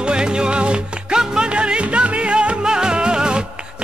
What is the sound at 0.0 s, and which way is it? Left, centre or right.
Music, right.